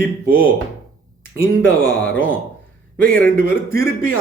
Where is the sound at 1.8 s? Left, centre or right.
Left.